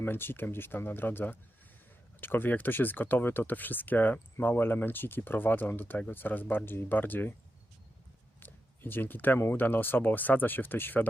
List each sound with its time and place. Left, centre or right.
0.0 s speech: left
8.4 s speech: left